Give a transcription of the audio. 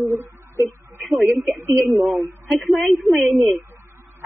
គេធ្វើឲ្យយើងទាក់ទាញហ្មងហើយក្មេងៗទេ។